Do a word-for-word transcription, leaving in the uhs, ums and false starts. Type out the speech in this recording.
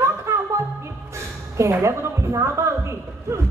ข่าวหมด แก่แล้วก็ต้องมีล้าบ้างสิ